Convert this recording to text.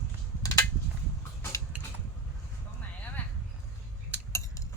ตรงไหนนะแม่